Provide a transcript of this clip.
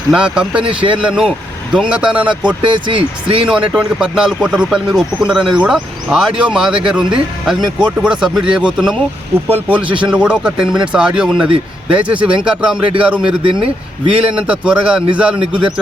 నా కంపెనీ షేర్లను దొంగతనాన కొట్టేసి శ్రీను అనేటువంటి 14 కోట్ల రూపాయలు మీరు ఒప్పుకున్నారనేది కూడా ఆడియో మా దగ్గర ఉంది. అది మేము కోర్టు కూడా సబ్మిట్ చేయబోతున్నాము. ఉప్పల్ పోలీస్ స్టేషన్లో కూడా ఒక 10 minutes audio ఉన్నది. దయచేసి వెంకట్రామరెడ్డి గారు మీరు దీన్ని వీలైనంత త్వరగా నిజాలు నిగ్గు.